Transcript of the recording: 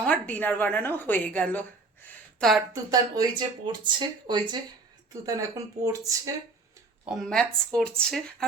আমার ডিনার বানানো হয়ে গেল। তার তুতান ওই যে পড়ছে, ওই যে তুতান এখন পড়ছে, ও ম্যাথস করছে। আর